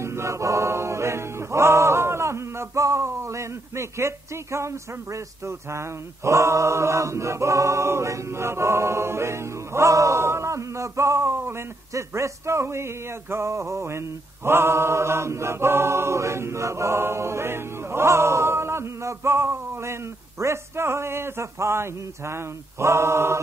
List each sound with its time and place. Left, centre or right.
0.0 s choir: right
5.7 s mantra: right